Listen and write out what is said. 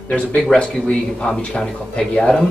There's a big rescue league in Palm Beach County called Peggy Adams.